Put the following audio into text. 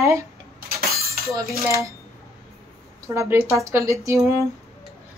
है। तो अभी मैं थोड़ा ब्रेकफास्ट कर लेती हूँ।